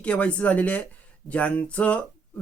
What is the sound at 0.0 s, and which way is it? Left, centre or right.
Speech, left.